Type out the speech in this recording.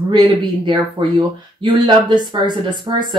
Really being there for you. You love this person. This person.